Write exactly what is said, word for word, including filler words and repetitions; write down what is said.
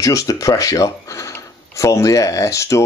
Adjust the pressure from the air stored.